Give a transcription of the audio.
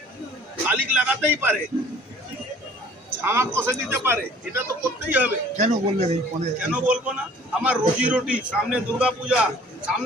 কালিক লাগাতেই পারে, ঝামা কষে দিতে পারে, এটা তো করতেই হবে। কেন বললেন এই ফোনে? কেন বলবো না? আমার রুজি রুটি, সামনে দুর্গাপূজা, সামনে।